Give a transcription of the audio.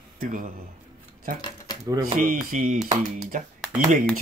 뜨거. 자, 노래 불러. 시작. 200일.